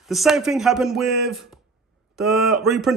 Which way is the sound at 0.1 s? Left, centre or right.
Centre.